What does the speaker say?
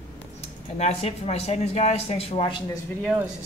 And that's it for my settings, guys. Thanks for watching this video. This is